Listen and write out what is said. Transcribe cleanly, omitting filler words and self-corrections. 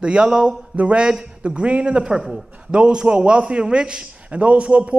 The yellow, the red, the green, and the purple. Those who are wealthy and rich, and those who are poor.